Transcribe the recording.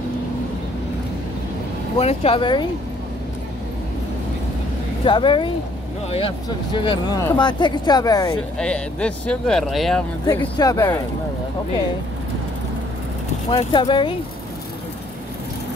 You want a strawberry? Strawberry? No, I have sugar, no. Come on, take a strawberry. This sugar, I am. Take a strawberry. No, Okay. Want a strawberry?